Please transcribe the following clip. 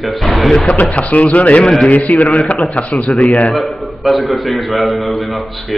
A couple of tussles with him and Dacey were having a couple of tussles with the. That's a good thing as well, you know, they're not scared.